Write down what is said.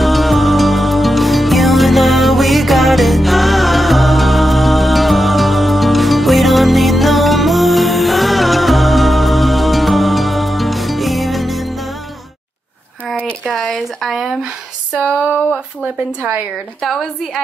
You and I, we got it. We don't need no more. Even in the Alright guys, I am so flippin' tired. That was the